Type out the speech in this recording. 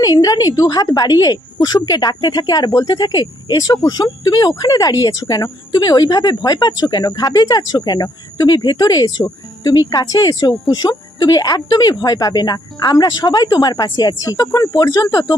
ইন্দ্রাণী দুহাত বাড়িয়ে কুসুমকে ডাকতে থাকে আর বলতে থাকে, এসো কুসুম, তুমি ওখানে দাঁড়িয়েছো কেন? তুমি ওইভাবে ভয় পাচ্ছ কেন? ঘাবড়ে যাচ্ছ কেন? তুমি ভেতরে এসো, তুমি কাছে এসো কুসুম, তুমি একদমই ভয় পাবে না, আমরা সবাই তোমার পাশে আছি। ততক্ষণ পর্যন্ত।